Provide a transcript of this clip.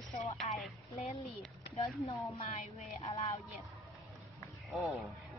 So I really don't know my way around yet. Oh.